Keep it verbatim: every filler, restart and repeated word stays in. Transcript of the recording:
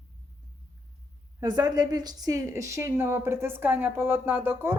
Задля більш щільного притискання полотна до корпусу.